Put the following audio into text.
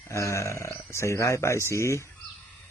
ใส่ร้ายป้ายสี